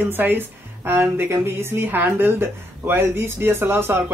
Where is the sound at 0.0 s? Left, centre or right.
Right.